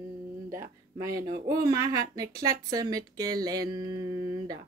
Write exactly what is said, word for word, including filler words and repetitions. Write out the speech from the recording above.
Meine Oma hat eine Glatze mit Geländer.